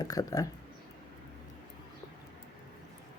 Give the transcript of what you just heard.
Kadar.